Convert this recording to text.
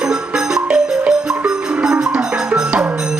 (no speech)